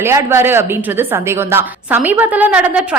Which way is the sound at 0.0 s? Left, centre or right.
Centre.